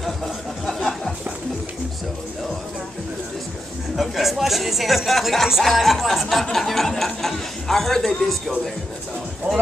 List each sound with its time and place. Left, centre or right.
0.7 s a sound: centre
3.9 s speech: centre
9.5 s speech: right